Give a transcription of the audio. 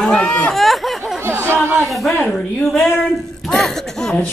I like that. You sound like a veteran. Are you a veteran? That's